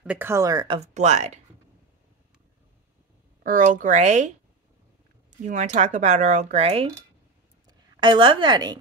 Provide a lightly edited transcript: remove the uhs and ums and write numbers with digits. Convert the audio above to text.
The color of blood. Earl Grey. You want to talk about Earl Grey? I love that ink.